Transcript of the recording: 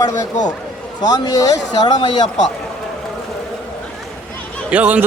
ಮಾಡಬೇಕು. ಸ್ವಾಮಿಯೇ ಶರಣಮಯ್ಯಪ್ಪ. ಇವಾಗ ಒಂದು.